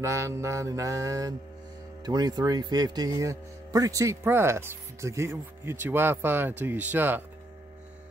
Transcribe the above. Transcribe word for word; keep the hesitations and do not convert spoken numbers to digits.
nine ninety-nine, twenty-three fifty. Pretty cheap price to get, get your Wi-Fi into your shop.